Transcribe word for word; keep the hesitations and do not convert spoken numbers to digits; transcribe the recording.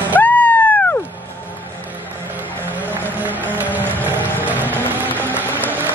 Woo!